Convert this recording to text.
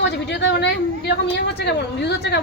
ভিডিওতে মানে কিরকম ইয়ে হচ্ছে, কেমন ভিউজ হচ্ছে কেমন?